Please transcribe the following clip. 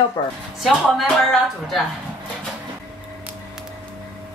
小火慢慢的煮着。